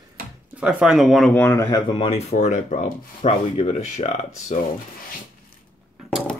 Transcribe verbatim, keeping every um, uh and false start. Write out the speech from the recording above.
If I find the one of one and I have the money for it, I'll probably give it a shot. So.